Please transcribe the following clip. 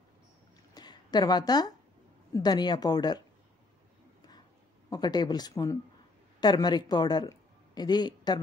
తర్వాత ధనియా powder 1 table spoon, turmeric powder, ఇది.